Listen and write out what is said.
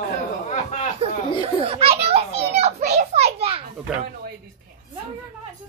I never seen a face like that. Okay. Throwing away these pants. No, you're not.